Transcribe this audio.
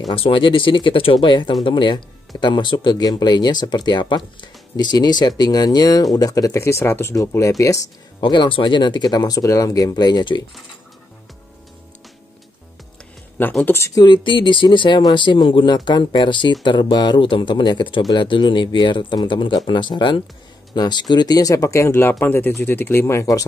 Langsung aja di sini kita coba ya teman-teman ya. Kita masuk ke gameplaynya seperti apa. Di sini settingannya udah kedeteksi 120 fps. Oke, langsung aja nanti kita masuk ke dalam gameplaynya cuy. Nah, untuk security di sini saya masih menggunakan versi terbaru teman-teman ya. Kita coba lihat dulu nih biar teman-teman gak penasaran. Nah, security-nya saya pakai yang 8.7.5 ekor.